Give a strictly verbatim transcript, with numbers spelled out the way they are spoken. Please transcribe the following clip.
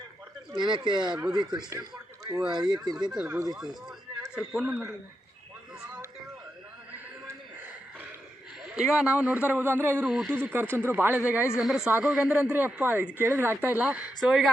ನೆನಕ್ಕೆ ಗೋಧಿ ತಿನ್ನಿಸ್ತೀವಿ, ಹೂವು ಈ ತಿಂತಿರ್ತಾರೆ, ಗೋಧಿ ತಿನ್ನಿಸ್ತೀವಿ. ಸ್ವಲ್ಪ ಫೋನ್ ಬಂದು ಮಾಡ್ರಿ. ಈಗ ನಾವು ನೋಡ್ತಾ ಇರ್ಬೋದು, ಅಂದ್ರೆ ಇದ್ರ ಊಟದ ಖರ್ಚು ಅಂತೂ ಭಾಳ ಇದೆ ಗೈಸ್. ಅಂದ್ರೆ ಸಾಕೋಗಂದ್ರೆ ಅಂದ್ರೆ ಅಪ್ಪ, ಇದು ಕೇಳಿದ್ರೆ ಆಗ್ತಾ ಇಲ್ಲ. ಸೊ ಈಗ.